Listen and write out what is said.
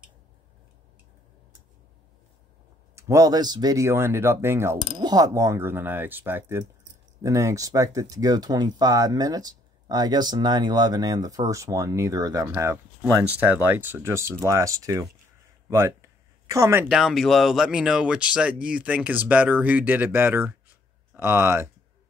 Well, this video ended up being a lot longer than I expected. Didn't expect it to go 25 minutes. I guess the 911 and the first one, neither of them have lensed headlights, so just the last two. But comment down below. Let me know which set you think is better, who did it better.